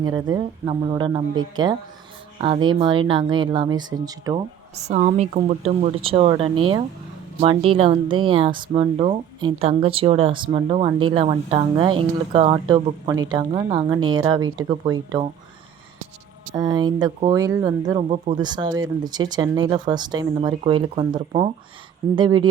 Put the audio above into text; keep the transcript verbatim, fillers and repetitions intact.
அப்படிங்கிறது நம்மளோட நம்பிக்கை. அதே மாதிரி நாங்கள் எல்லாமே செஞ்சிட்டோம். சாமி கும்பிட்டு முடித்த உடனே வண்டியில் வந்து என் ஹஸ்பண்டும் என் தங்கச்சியோட ஹஸ்பண்டும் வண்டியில் வந்துட்டாங்க. எங்களுக்கு ஆட்டோ புக் பண்ணிட்டாங்க. நாங்கள் நேராக வீட்டுக்கு போயிட்டோம். இந்த கோயில் வந்து ரொம்ப புதுசாகவே இருந்துச்சு. சென்னையில் ஃபர்ஸ்ட் டைம் இந்த மாதிரி கோயிலுக்கு வந்திருக்கோம். இந்த வீடியோ.